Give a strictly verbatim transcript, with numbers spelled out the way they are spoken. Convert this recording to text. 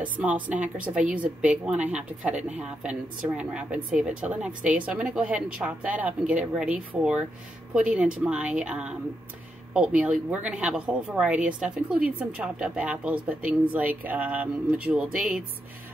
Small snackers. If I use a big one, I have to cut it in half and saran wrap and save it till the next day. So I'm gonna go ahead and chop that up and get it ready for putting into my um, oatmeal. We're gonna have a whole variety of stuff, including some chopped up apples, but things like um, medjool dates,